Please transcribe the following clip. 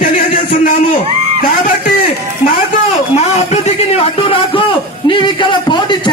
తెలియజేస్తున్నాము. కాబట్టి మాకు మా అభివృద్ధికి నీవు అడ్డు రాకు, నీవు ఇక్కడ పోటీ.